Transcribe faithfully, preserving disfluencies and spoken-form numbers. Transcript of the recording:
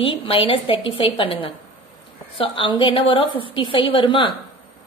Minus thirty five பண்ணுங்க. So அங்க என்ன வரும்? ஃபிஃப்டி ஃபைவ் வருமா?